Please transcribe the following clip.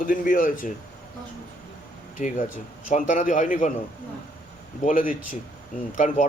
কতদিন বিয়ে হয়েছে? 10 বছর। ঠিক আছে, সন্তানাদি হয়নি কোনো? না। বলে দিচ্ছি। কারণ।